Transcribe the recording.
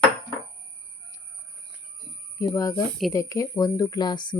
ಇವಾಗ ಇದಕ್ಕೆ 1 ಗ್ಲಾಸ್.